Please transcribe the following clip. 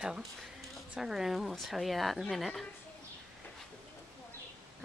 It's our room. We'll show you that in a minute.